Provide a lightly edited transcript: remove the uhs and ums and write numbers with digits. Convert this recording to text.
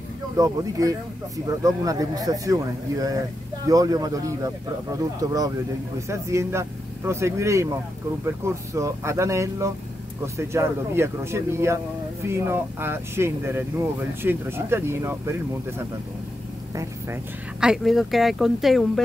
Dopodiché, dopo una degustazione di olio madoliva prodotto proprio di questa azienda, proseguiremo con un percorso ad anello, costeggiando via Crocevia fino a scendere di nuovo per il centro cittadino per il Monte Sant'Antonio. Perfetto. Vedo che hai con te un bel